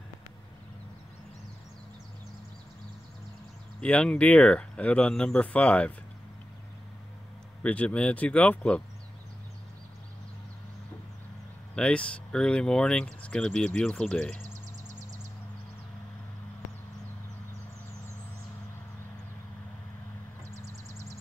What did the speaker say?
Young deer out on number 5, Bridget Manitou Golf Club. Nice early morning. It's going to be a beautiful day.